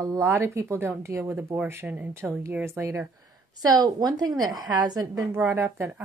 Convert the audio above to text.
A lot of people don't deal with abortion until years later. So one thing that hasn't been brought up that